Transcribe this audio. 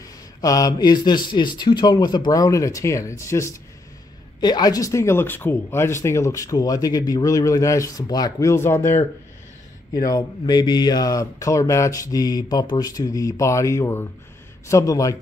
Is two-tone with a brown and a tan. It's just, I just think it looks cool. I just think it looks cool. I think it'd be really, really nice with some black wheels on there. You know, maybe color match the bumpers to the body or something like